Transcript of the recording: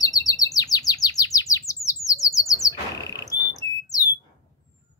(no speech)